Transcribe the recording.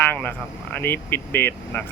างนะครับ อันนี้ปิดเบสนะ